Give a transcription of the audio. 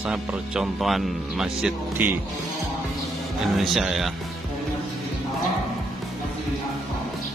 Percontohan masjid di Indonesia ya.